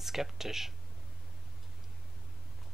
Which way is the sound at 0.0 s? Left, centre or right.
Centre.